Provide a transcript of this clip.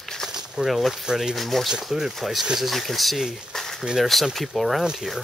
We're going to look for an even more secluded place because, as you can see, I mean, there are some people around here.